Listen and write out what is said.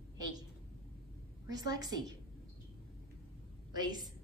Hey, where's Lexi? Lace.